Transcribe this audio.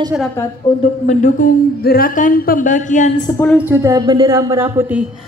Masyarakat untuk mendukung gerakan pembagian 10 juta bendera merah putih.